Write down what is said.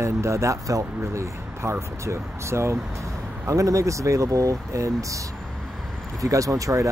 And that felt really powerful too. So I'm going to make this available, and if you guys want to try it